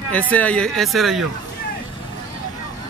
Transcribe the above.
ऐसे आइए, ऐसे रहिए।